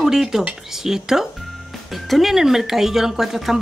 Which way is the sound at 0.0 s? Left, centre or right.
Centre.